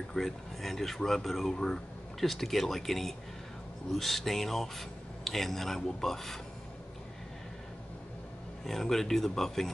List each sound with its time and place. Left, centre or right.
0.1 s speech: centre
8.6 s speech: centre